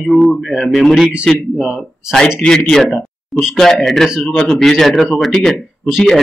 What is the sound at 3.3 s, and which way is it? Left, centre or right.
Speech, centre.